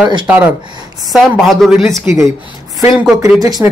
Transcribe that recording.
Starrer Sam बहादुर release की गई। Film को क्रिटिक्स ने